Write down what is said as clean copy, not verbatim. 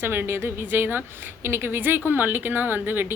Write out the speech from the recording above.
வேண்டியது விஜய் தான். இன்றைக்கி விஜய்க்கும் மல்லிக்கும் தான் வந்து வெட்டிங்.